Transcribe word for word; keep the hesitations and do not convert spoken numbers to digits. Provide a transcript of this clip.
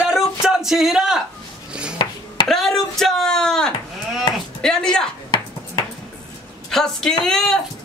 रूपचंद छी हीरा रे रूपचंद यानी या हस्की।